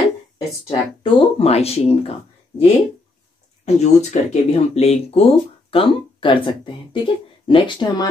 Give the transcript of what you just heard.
Streptomycin का। ये use करके भी हम प्लेग को कम कर सकते हैं, ठीक है। नेक्स्ट है हमारा।